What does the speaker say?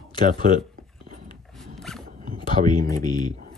Gotta put it probably maybe